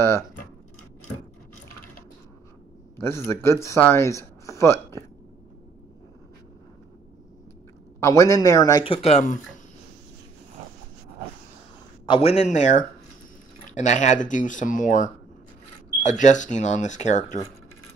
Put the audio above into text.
This is a good size foot. I went in there and I took, I went in there and I had to do some more adjusting on this character.